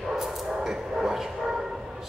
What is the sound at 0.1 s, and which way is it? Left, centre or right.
Bow-wow, centre.